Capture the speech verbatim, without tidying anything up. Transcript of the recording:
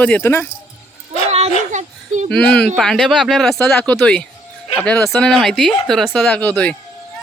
येतो ना. हम्म पांड्या बघ आपल्याला रस्ता दाखवतोय. आपल्याला रस्ता नाही ना माहिती, तो रस्ता दाखवतोय.